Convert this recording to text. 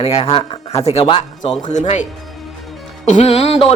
ไงฮะฮาเซกาวะส่งคืนให้ โดน